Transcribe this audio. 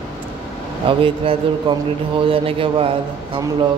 अभी इतना दूर कंप्लीट हो जाने के बाद हम लोग।